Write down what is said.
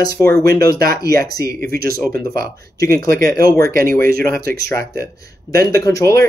PS4 Windows.exe if you just open the file. You can click it, it'll work anyways, you don't have to extract it. Then the controller